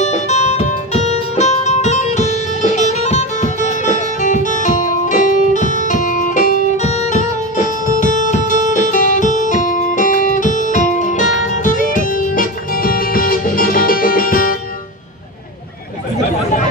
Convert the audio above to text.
(no speech)